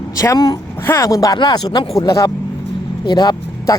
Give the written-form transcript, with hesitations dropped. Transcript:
แชมป์50,000 บาทล่าสุดน้ำขุนแล้วครับ นี่นะครับจาก